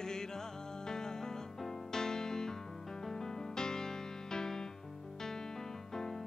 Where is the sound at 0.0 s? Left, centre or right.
Left.